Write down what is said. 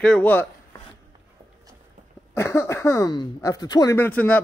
Care what. After 20 minutes in that